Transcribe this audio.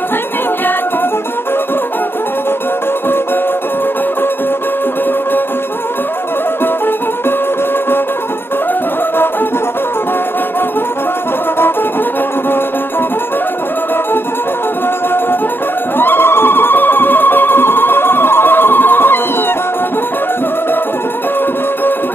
(no speech)